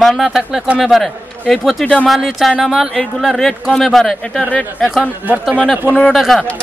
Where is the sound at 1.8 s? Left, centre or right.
Centre.